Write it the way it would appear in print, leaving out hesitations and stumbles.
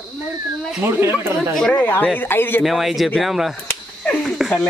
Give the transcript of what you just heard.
3 కిలోమీటర్లు. మేము 5 చెప్పినాం రా. సర్లే.